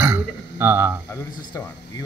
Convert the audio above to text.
ആ. അതൊരു സിസ്റ്റമാണ്. ഈ.